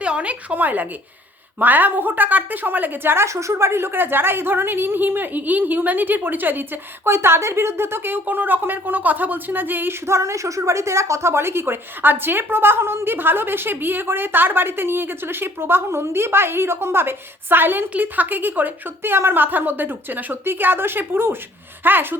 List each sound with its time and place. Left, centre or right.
0.0 s a woman's voice: centre; by 3.2 s right
3.2 s a woman's voice: right
7.1 s a woman's voice: right
10.1 s a woman's voice: right